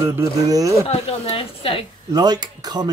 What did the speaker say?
I got there. So. Like, comment.